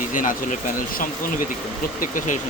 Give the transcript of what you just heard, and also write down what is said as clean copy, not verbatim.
Design, আঁচলের panel সম্পূর্ণ ব্যতিক্রম প্রত্যেকটা শাড়ির।